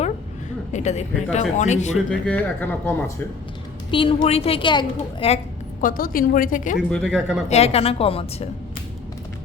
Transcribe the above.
এটা দেখুন, এটা অনেক আছে 3 ভরি থেকে 1 আনা কম আছে। 3 ভরি থেকে এক কত? 3 ভরি থেকে 3 ভরি থেকে 1 আনা কম। 1 আনা কম আছে।